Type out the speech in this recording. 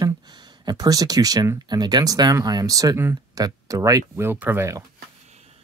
And persecution, and against them I am certain that the right will prevail.